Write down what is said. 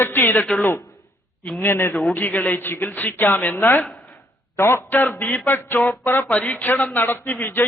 ചെയ്തിട്ടുള്ളൂ. ഇങ്ങനെ രോഗികളെ ചികിത്സിക്കാമെന്ന് ഡോക്ടർ ദീപക് ചോപ്ര പരീക്ഷണം നടത്തി.